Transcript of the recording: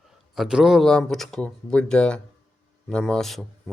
А другу лампочку будь-де на масу.